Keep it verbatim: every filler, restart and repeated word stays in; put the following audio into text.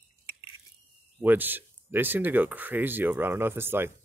which they seem to go crazy over. I don't know if it's like